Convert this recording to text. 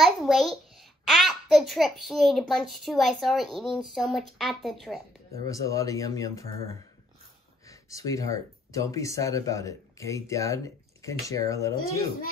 Wait, at the trip, she ate a bunch too. I saw her eating so much at the trip. There was a lot of yum yum for her. Sweetheart, don't be sad about it, okay? Dad can share a little too.